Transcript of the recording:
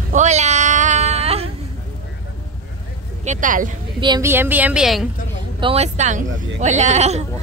Hola. ¿Qué tal? Bien, bien, bien, bien. ¿Cómo están? Hola.